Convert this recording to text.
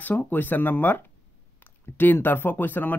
Question number 10 तर्फ। Question number